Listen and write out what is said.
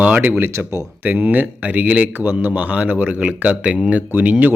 മാടി വിളിച്ചപ്പോൾ തെങ്ങ് അരികിലേക്ക് വന്ന് മഹാനവറുകൾക്ക് ആ തെങ്ങ് കുനിഞ്ഞു.